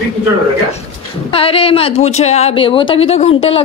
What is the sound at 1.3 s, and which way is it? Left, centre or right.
Speech, centre.